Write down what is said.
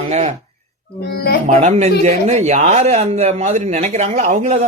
மடம் நெஞ்சேன்னு யாரு அந்த மாதிரி நினைக்கிறாங்களோ அவங்கள தான்.